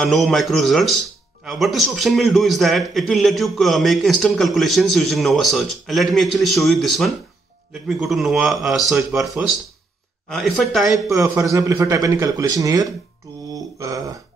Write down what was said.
No micro results. What this option will do is that it will let you make instant calculations using Nova Search. Let me actually show you this one. Let me go to Nova search bar first. If I type, for example, if I type any calculation here to